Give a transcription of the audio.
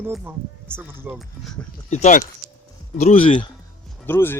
Одного, все буде добре. І так, друзі,